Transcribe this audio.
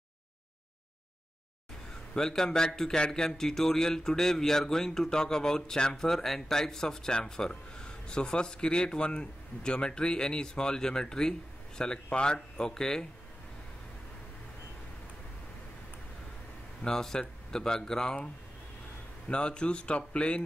Welcome back to CAD/CAM tutorial. Today we are going to talk about chamfer and types of chamfer. So first create one geometry, any small geometry. Select part, OK. Now set the background. Now choose top plane.